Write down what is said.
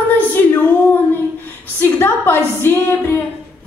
Она зеленый, всегда по зебре.